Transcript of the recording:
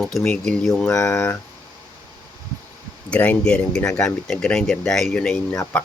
Tumigil yung grinder, yung ginagamit na grinder, dahil yun ay napak.